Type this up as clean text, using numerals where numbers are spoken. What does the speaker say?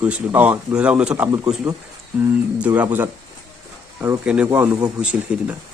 কৰিছিলোঁ, 2019ত আপলোড কৰিছিলোঁ দুৰ্গা পূজাত। আৰু কেনেকুৱা অনুভৱ হৈছিল সেইদিনা?